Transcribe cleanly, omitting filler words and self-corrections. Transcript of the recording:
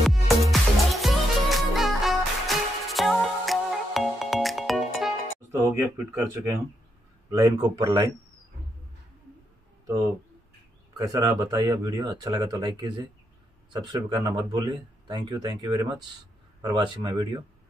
दोस्तों हो गया, फिट कर चुके हैं हम लाइन को ऊपर लाइन। तो कैसा रहा बताइए वीडियो, अच्छा लगा तो लाइक कीजिए, सब्सक्राइब करना मत भूलिए। Thank you very much for watching my video.